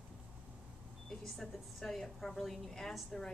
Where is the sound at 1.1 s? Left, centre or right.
Centre.